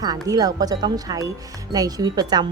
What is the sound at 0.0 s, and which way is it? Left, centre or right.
Speech, centre.